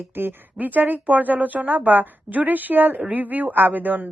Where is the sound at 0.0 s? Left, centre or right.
Right.